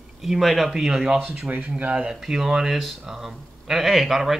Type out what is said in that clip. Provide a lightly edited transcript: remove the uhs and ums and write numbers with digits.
He might not be, the off-situation guy that Pilon is. And hey, I got it right.